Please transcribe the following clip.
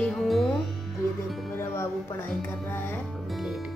हूँ। ये देखो मेरा बाबू पढ़ाई कर रहा है और मैं लेट।